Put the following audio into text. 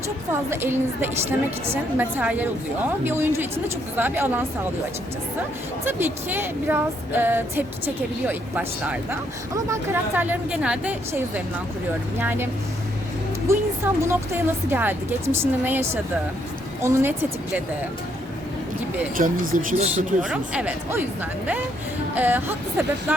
Çok fazla elinizde işlemek için materyal oluyor. Bir oyuncu için de çok güzel bir alan sağlıyor açıkçası. Tabii ki biraz tepki çekebiliyor ilk başlarda. Ama ben karakterlerimi genelde şey üzerinden kuruyorum. Yani bu insan bu noktaya nasıl geldi? Geçmişinde ne yaşadı? Onu ne tetikledi? Gibi Kendinizde bir şeyler düşünüyorum. katıyorsunuz. Evet, o yüzden de haklı sebepler.